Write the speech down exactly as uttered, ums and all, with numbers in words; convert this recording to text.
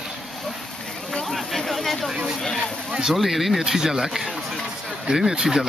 Zoli, én innét figyelek. Én innét figyelek.